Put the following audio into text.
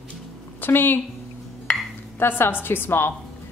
To me, that sounds too small.